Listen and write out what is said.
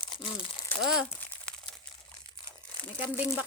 Oh. May kambing ba?